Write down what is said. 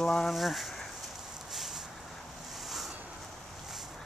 Liner.